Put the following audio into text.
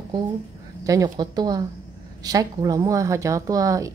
Qub, cov nyuam qhuav tuaj saib kuv los muaj, ho cov tuaj.